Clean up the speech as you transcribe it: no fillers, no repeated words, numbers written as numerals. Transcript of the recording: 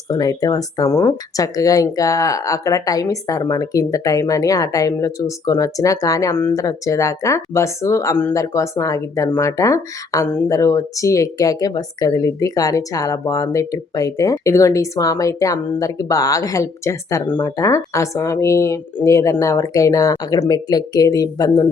అయితే వస్తాము. చక్కగా ఇంకా అక్కడ టైం ఇస్తారు మనకి, ఇంత టైం అని. ఆ టైంలో చూసుకొని వచ్చినా కానీ అందరు వచ్చేదాకా బస్సు అందరి కోసం ఆగిద్ది అనమాట. అందరూ వచ్చి ఎక్కాకే బస్సు కదిలిద్ది. కానీ చాలా బాగుంది ట్రిప్ అయితే. ఇదిగోండి ఈ స్వామి అయితే అందరికి బాగా హెల్ప్ చేస్తారనమాట. ఆ స్వామి ఏదన్నా ఎవరికైనా అక్కడ మెట్లు ఎక్కేది ఇబ్బంది.